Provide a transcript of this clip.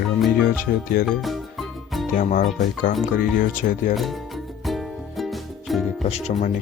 રમી રહ્યો છે અત્યારે. ત્યાં મારો ભાઈ કામ કરી રહ્યો છે અત્યારે, જે કે કસ્ટમરની.